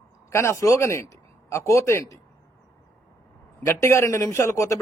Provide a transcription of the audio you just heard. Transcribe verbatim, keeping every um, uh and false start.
కానీ ఆ స్లోగన్ ఏంటి, ఆ కోత ఏంటి? గట్టిగా రెండు నిమిషాలు కోత.